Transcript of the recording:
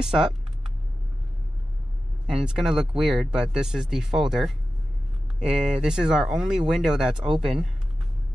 This up, and it's gonna look weird, but this is the folder. This is our only window that's open.